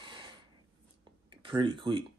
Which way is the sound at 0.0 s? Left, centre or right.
Centre.